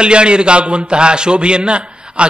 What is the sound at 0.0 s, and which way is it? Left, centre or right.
A man's voice, right.